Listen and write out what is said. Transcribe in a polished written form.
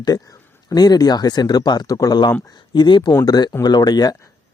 நேரடியாக சென்று பார்த்து கொள்ளலாம். இதே போன்று உங்களுடைய